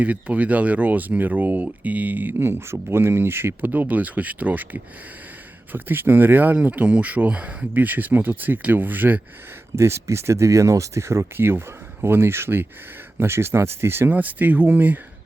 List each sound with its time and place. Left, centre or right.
0.0 s speech: right
9.7 s speech: right
14.1 s speech: right